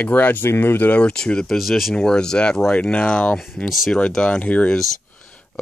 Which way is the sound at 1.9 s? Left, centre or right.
Centre.